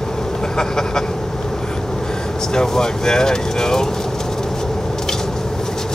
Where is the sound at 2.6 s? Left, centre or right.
Centre.